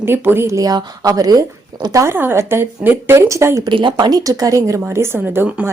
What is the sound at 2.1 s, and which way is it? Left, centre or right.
A woman's voice, right.